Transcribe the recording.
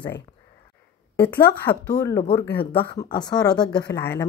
إطلاق حبتور لبرجه الضخم أثار ضجة في العالم.